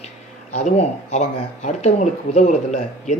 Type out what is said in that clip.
அதுவும் அவங்க அடுத்தவங்களுக்கு உதவுறதுல.